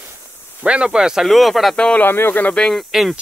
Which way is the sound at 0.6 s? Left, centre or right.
Right.